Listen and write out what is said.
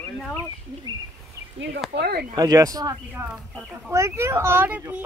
No. You can go forward now. Hi, Jess. You still have to go. Where do all the people?